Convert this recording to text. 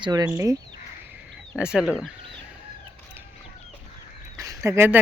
చూడండి అసలు దగ్గర.